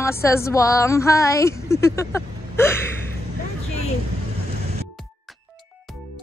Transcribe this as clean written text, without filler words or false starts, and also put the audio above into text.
Mga sezwang, hi!